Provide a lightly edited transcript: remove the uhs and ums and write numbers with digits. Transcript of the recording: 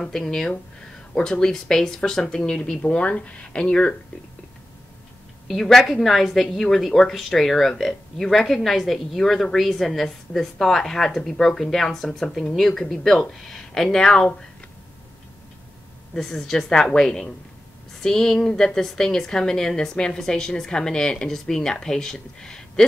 Something new, or to leave space for something new to be born, and you recognize that you are the orchestrator of it. You recognize that you're the reason this thought had to be broken down so something new could be built. And now this is just that waiting. Seeing that this thing is coming in, this manifestation is coming in, and just being that patient. This